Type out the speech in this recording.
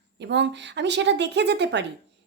এবং আমি সেটা দেখে যেতে পারি।